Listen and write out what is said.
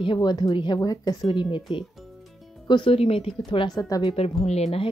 है वो अधूरी है, वो है कसूरी मेथी। कसूरी मेथी को थोड़ा सा तवे पर भून लेना है।